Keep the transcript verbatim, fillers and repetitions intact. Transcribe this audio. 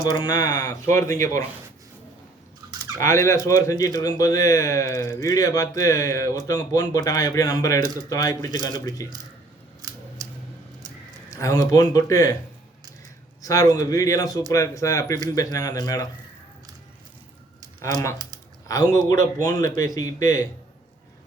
போகிறோம்னா சோறு திங்க போகிறோம். காலையில் சோறு செஞ்சிகிட்டு இருக்கும்போது வீடியோ பார்த்து ஒருத்தவங்க ஃபோன் போட்டாங்க. எப்படியோ நம்பரை எடுத்து தொலாவி பிடிச்சி கண்டுபிடிச்சி அவங்க ஃபோன் போட்டு, சார் உங்கள் வீடியோலாம் சூப்பராக இருக்குது சார் அப்படி இப்படின்னு பேசினாங்க அந்த மேடம். ஆமாம், அவங்க கூட ஃபோனில் பேசிக்கிட்டு.